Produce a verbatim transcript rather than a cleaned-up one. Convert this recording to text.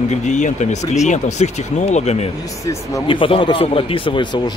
Ингредиентами, с Причем, клиентом, с их технологами. Естественно. И потом это все прописывается уже.